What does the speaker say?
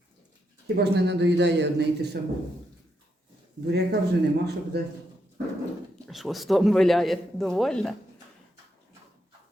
Хіба ж не надоїдає одне й те саме? Буряка вже нема, щоб дати. Хвостом виляє. Довольна?